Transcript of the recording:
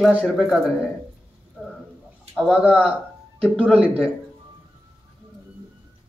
Class ಇರಬೇಕಾದ್ರೆ ಅವಾಗ ತಿಪ್ಟೂರಲ್ಲಿದ್ದೆ.